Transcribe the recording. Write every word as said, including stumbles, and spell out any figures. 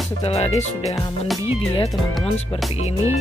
Setelah dia sudah mendidih ya teman-teman seperti ini.